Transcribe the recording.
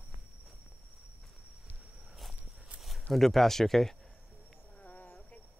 I'm gonna do it past you, okay? Okay.